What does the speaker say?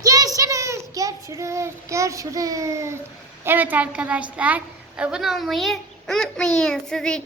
Görüşürüz, görüşürüz, görüşürüz. Evet arkadaşlar, abone olmayı unutmayın. Sizi.